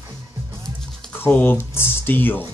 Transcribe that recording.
Cold Steel.